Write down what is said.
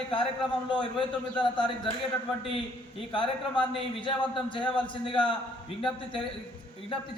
కార్యక్రమంలో 29వ తారీఖు జరిగేటటువంటి ఈ కార్యక్రమాన్ని విజయవంతం చేయవలసిందిగా విజ్ఞప్తి.